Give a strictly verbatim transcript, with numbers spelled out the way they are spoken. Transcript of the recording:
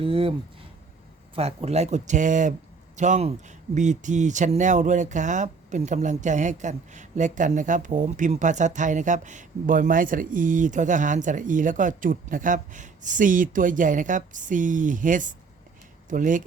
ลืม ฝากกดไลค์กดแชร์ช่อง บี ที Channel ด้วยนะครับ เป็นกำลังใจให้กันและกันนะครับ ผมพิมพ์ภาษาไทยนะครับ บอยไม้สระอีทอทหารสระอี แล้วก็จุดนะครับ C ตัวใหญ่นะครับ C H ตัวเล็ก